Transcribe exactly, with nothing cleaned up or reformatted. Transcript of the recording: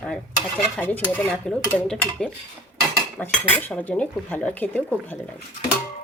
আর বাচ্চারা খাবে, ঝিঙেটা না খেলেও ভিটামিনটা ঢুকবে। মাছের ঝোলে সবার জন্যই খুব ভালো, আর খেতেও খুব ভালো লাগে।